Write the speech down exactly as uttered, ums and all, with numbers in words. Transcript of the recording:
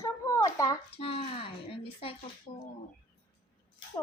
ข้าวโพดอ่ะ ใช่ มันมีไส้ข้าวโพด